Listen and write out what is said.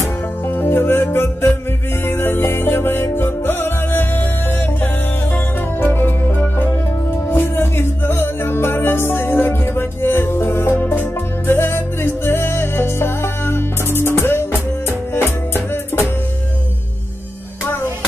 Yo le conté mi vida y ella me contó la de ella. Y una historia parecida que iba llena de tristeza.